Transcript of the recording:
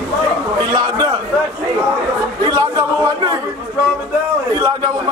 He locked up. He locked up with my nigga. He locked up with my.